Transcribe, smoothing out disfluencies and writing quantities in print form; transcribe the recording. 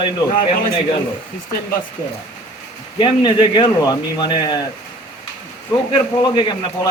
কেমনে গেল? সিস্টেম বাস করা। কেমনে যে গেল, আমি মানে চোখের পলকে কেমনে পলা।